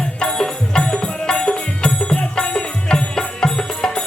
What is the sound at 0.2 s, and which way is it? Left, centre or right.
Music, centre.